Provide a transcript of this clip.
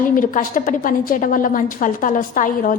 మీరు కష్టపడి పనిచేయడం వల్ల మంచి ఫలితాలు వస్తాయి. ఈ రోజు.